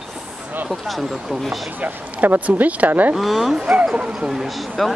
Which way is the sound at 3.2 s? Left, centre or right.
Centre.